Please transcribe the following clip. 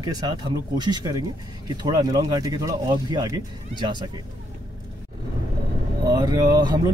के साथ हम लोग कोशिश करेंगे कि थोड़ा नेलोंग घाटी के थोड़ा और भी आगे जा सके। और हम लोग।